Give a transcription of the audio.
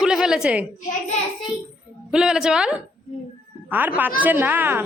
খুলে ফেলেছে, খুলে ফেলেছে বল, আর পাচ্ছে না।